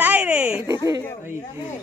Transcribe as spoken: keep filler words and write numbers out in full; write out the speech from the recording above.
Aire.